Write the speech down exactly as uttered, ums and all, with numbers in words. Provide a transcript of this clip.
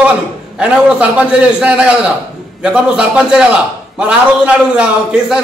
అయినా కూడా సర్పంచ్ చేసిన ఆయన కదా, గతంలో సర్పంచే కదా. మరి ఆ రోజు నాడు కేసీఆర్.